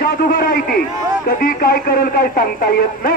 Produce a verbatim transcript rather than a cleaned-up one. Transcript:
जादूगर आहे ती, कधी काय करेल काय सांगता येत नाही.